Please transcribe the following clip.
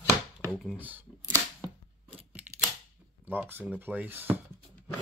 Opens, locks into place.